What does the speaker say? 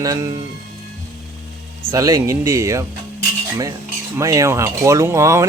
นั้น ซาเล้งอินดี้ครับ มาแอ่วหาครัวลุงออ